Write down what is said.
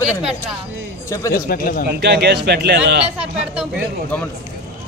ఇంకా కేసు పెట్టలేదా? సార్ పెడతాం.